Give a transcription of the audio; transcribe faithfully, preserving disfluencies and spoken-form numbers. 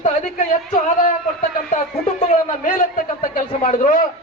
ಅಧಿಕ ಹೆಚ್ಚು ಆದಾಯ ಕೊಡ್ತಕ್ಕಂಥ ಕುಟುಂಬಗಳನ್ನ ಮೇಲೆತ್ತಕ್ಕಂಥ ಕೆಲಸ ಮಾಡಿದ್ರು.